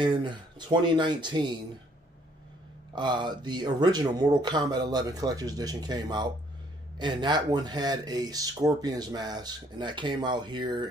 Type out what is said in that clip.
In 2019, the original Mortal Kombat 11 Collector's Edition came out, and that one had a Scorpion's mask, and that came out here.